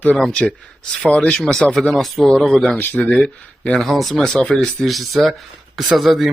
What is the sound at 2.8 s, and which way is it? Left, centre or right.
Speech, left.